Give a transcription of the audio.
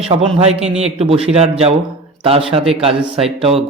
স্বপন ভাইকে নিয়ে একটু বসিরহাট যাব, তার সাথে কাজের সাইডটাও।